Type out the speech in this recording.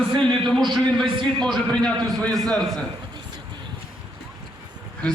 Сильний, тому що він весь світ може прийняти в своє серце.